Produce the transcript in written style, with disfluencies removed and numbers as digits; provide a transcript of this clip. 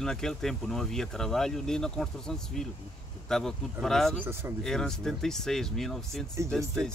Naquele tempo não havia trabalho nem na construção civil. Estava tudo Era uma parado. Era em situação difícil, né? 76, 1976.